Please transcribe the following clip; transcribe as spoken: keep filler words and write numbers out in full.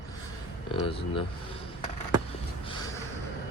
Ən azından.